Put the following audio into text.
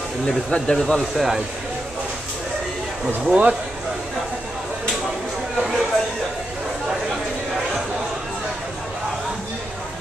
اللي بيتغدى بيظل قاعد. مظبوط؟